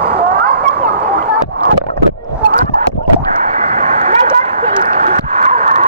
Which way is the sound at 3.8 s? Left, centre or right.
Right.